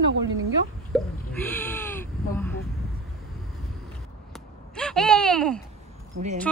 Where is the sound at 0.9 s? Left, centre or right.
Centre.